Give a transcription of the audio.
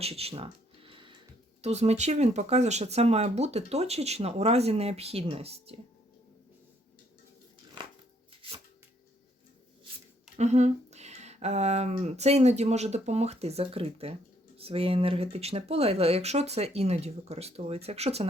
Точечно. Туз мечів, він показує, що це має бути точечно у разі необхідності. Угу. Це іноді може допомогти закрити своє енергетичне поле, але якщо це іноді використовується, якщо це